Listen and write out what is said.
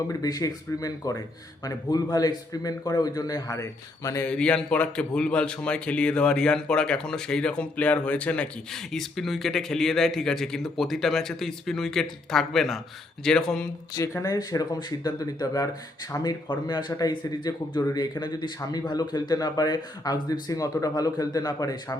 গম্ভীর বেশি এক্সপেরিমেন্ট করে, মানে ভুলভাল এক্সপেরিমেন্ট করে, ওই জন্যই হারে। মানে রিয়ান পরাগকে ভুলভাল সময় খেলিয়ে দেওয়া, রিয়ান পরাগ এখনও সেই রকম প্লেয়ার হয়েছে নাকি? স্পিন উইকেটে খেলিয়ে দেয় ঠিক আছে, কিন্তু প্রতিটা ম্যাচে তো স্পিন উইকেট থাকবে না, যেরকম যেখানে সেরকম সিদ্ধান্ত নিতে হবে। আর শামির ফর্মে আসাটা এই সিরিজে খুব জরুরি। এখানে যদি শামি ভালো খেলতে না পারে, আর্শদীপ সিং অতটা ভালো খেলতে না পারে, শামি।